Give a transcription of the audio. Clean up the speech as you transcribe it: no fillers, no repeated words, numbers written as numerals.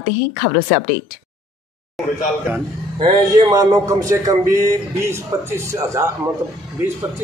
हैं खबरों से अपडेट। ये मानो कम से कम भी 20-25 हजार, मतलब 20-25।